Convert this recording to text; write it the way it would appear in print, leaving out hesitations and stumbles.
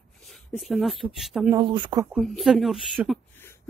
Если наступишь там на лужу какую-нибудь замерзшую.